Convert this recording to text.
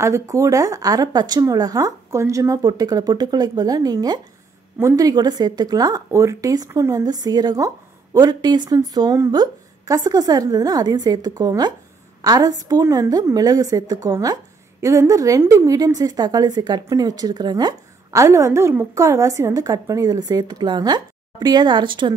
அது கூட அரை பச்சை மிளகா, கொஞ்சமாக பொட்டுக்கடலை, பொட்டுக்கடலைக்கு பதிலாக நீங்கள் முந்திரி கூட சேர்த்துக்கலாம். ஒரு டீஸ்பூன் வந்து சீரகம், ஒரு டீஸ்பூன் சோம்பு, கசகசா இருந்ததுன்னா அதையும் சேர்த்துக்கோங்க. அரை ஸ்பூன் வந்து மிளகு சேர்த்துக்கோங்க. இது வந்து 2 மீடியம் சைஸ் தக்காளி கட் பண்ணி வச்சுருக்குறேங்க. அதில் வந்து ஒரு முக்கால்வாசி வந்து கட் பண்ணி இதில் சேர்த்துக்கலாங்க. அப்படியே அதை அரைச்சிட்டு வந்து.